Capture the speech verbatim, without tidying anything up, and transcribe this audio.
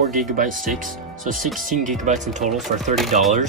Four gigabyte sticks, so sixteen gigabytes in total for thirty dollars.